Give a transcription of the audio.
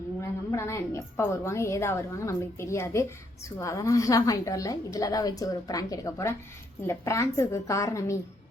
இவங்களை நம்பினா எப்போ வருவாங்க ஏதா வருவாங்க நம்மளுக்கு தெரியாது. ஸோ அதனால தான் வாங்கிட்டு வரல. இதில் தான் வச்சு ஒரு ப்ராங்க் எடுக்க போகிறேன். இந்த ப்ராங்க்குக்கு காரணமே